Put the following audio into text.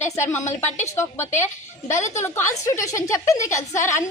Sir మమ్మల్ని పట్టించుకోకపోతే దళితులు కాన్స్టిట్యూషన్ చెప్పింది కదా సార్.